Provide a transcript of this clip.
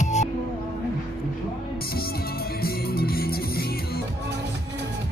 (no speech)